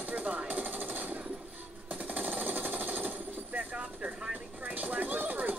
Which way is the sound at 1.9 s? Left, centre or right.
Right.